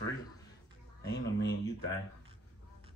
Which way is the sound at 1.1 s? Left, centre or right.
Left.